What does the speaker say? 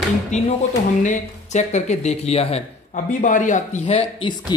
इन तीनों को तो हमने चेक करके देख लिया है। अभी बारी आती है इसकी।